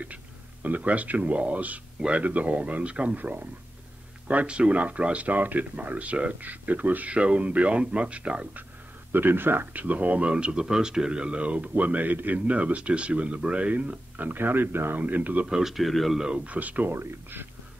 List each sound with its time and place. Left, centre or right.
0.0 s speech: right
9.1 s speech: right
9.8 s speech: right
10.3 s speech: centre; by 15.0 s right
15.0 s speech: right
15.4 s speech: centre
16.2 s speech: centre
16.4 s speech: right
16.9 s speech: right